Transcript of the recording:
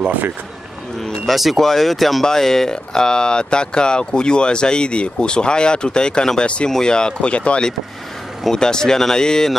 Fik. Basi kwa yoyote ambaye ataka kujua zaidi kuhusu haya, tutaweka namba ya simu ya kocha Twalib, mutawasiliana na yeye.